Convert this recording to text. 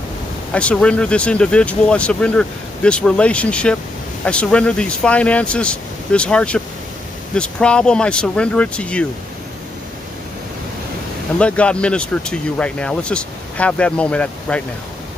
I surrender this individual. I surrender this relationship. I surrender these finances, this hardship, this problem. I surrender it to you. And let God minister to you right now. Let's just have that moment right now.